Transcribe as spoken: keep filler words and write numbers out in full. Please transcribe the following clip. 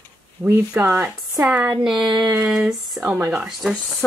We've got sadness. Oh my gosh, there's so